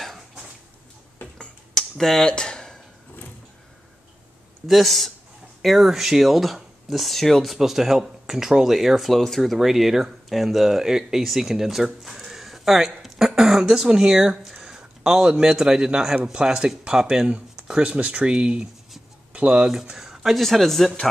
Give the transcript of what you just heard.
That this air shield, this shield's supposed to help control the airflow through the radiator and the AC condenser. All right, this one here, I'll admit that I did not have a plastic pop-in Christmas tree plug. I just had a zip tie.